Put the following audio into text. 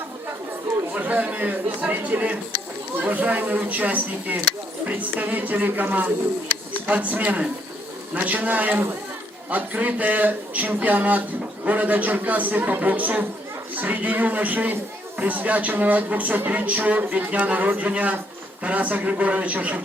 Уважаемые зрители, уважаемые участники, представители команд, спортсмены, начинаем открытый чемпионат города Черкассы по боксу среди юношей, присвяченного 200-річчю від дня народження Тараса Григоровича Шевченка.